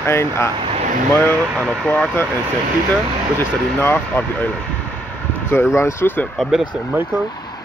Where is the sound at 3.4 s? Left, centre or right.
Left.